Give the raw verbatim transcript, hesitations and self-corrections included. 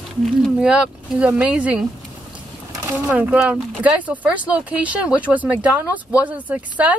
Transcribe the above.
Mm-hmm. Yep, it's amazing. Oh my god. Guys, so first location, which was McDonald's, was a success.